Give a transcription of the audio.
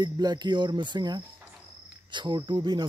एक ब्लैकी और मिसिंग है, छोटू भी।